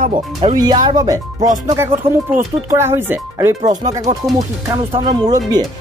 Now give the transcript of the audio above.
হ'ব আৰু ইয়াৰ বাবে প্ৰশ্ন কাকতসমূহ প্ৰস্তুত কৰা হৈছে আৰু এই প্ৰশ্ন কাকতসমূহ শিক্ষানুষ্ঠানৰ মুৰব্বীয়ে।